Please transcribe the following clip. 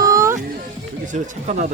그렇게 저 착한 아들.